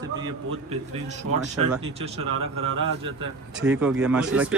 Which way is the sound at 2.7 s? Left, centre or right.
Right.